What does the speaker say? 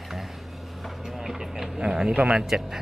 นะ อันนี้ประมาณ 7 แผ่น